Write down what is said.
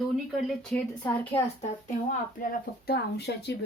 दोन्हीकडले छेद सारखे असतात तेव्हा आपल्याला फक्त अंशाची.